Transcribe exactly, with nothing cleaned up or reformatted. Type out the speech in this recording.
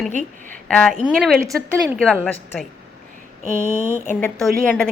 എനിക്ക് ആ, ഇങ്ങനെ വെളിച്ചത്തിൽ എനിക്ക് നല്ല ഇഷ്ടമായി. ഈ എന്റെ തൊലി കണ്ട്.